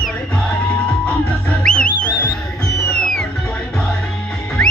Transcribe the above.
भारी. आमचा सरपंच हिरोला पडतोय भारी.